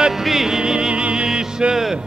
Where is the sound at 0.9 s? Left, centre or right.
Right.